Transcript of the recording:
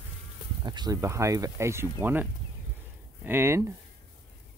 Actually behave as you want it. And